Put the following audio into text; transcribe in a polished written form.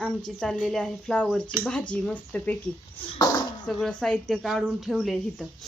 आमची चाललेली आहे फ्लावरची भाजी मस्तपैकी. सगळं साहित्य काढून ठेवले इथं.